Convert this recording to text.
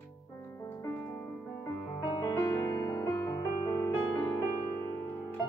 (no speech)